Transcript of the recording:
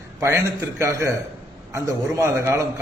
பயணத்திற்காக அந்த ஒரு மாத காலம்.